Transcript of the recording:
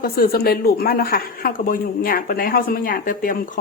ก็ซื้อสำเร็จรูปมาเนาะค่ะเฮาก็บ่ยุ่งยากปานใดเฮาสมยากแต่เตรียมของ